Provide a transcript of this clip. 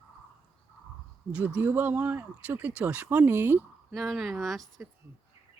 যদিও বা আমার চোখে চশমা নেই। না না, আসছে তো।